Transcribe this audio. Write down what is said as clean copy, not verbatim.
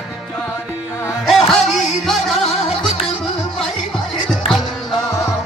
اے ہری خدا قطب بھائی مرد اللہ۔